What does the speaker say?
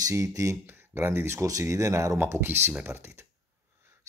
Siti, grandi discorsi di denaro, ma pochissime partite.